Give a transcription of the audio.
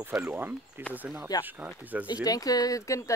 Verloren, diese Sinnhaftigkeit, dieser Sinn? Ich denke,